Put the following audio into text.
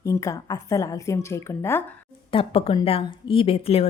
ఇంకా అస్సలు ఆలస్యం చేయకుండా తప్పకుండా ఈ బెత్.